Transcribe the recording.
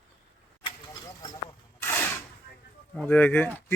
আমাদের।